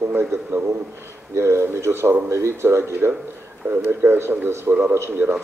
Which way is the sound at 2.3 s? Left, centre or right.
Right.